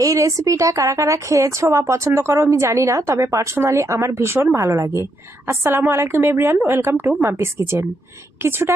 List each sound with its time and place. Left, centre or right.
0.0 s a woman's voice: right